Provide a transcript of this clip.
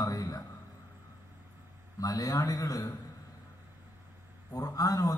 അറിയില്ല. മലയാളികള് ഖുർആൻ.